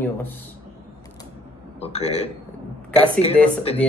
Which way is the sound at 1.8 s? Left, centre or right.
Centre.